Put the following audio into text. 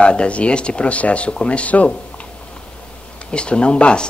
E este processo começou. Isto não basta.